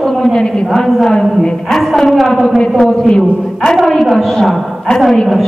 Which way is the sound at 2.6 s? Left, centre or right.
Centre.